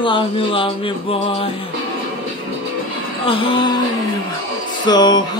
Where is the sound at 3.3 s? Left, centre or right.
Left.